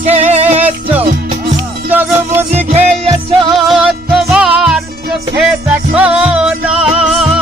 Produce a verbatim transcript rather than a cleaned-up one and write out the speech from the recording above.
খেয়েছো, চোখ বুঝি খেয়েছো, তোমার চোখে দেখো না।